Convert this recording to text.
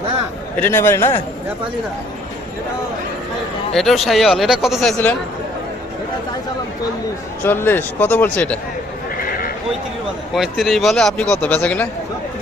এটা নেপালি না? নেপালি না। এটাও শাহিওয়াল। এটা কত চাইছিলেন? 40। কত বলছে এটা? 35 বলে। আপনি কত বেচা কিনা?